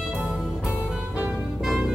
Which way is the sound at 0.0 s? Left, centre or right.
Centre.